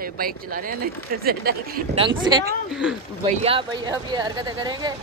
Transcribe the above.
Bike चला रहे हैं नहीं ढंग से। भैया भैया भी हरकतें करेंगे।